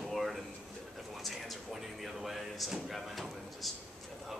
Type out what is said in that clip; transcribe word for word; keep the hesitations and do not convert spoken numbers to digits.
Board, and everyone's hands are pointing the other way, so I grab my helmet and just got the huddle.